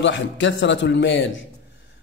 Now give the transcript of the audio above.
الرحم، كثرة المال.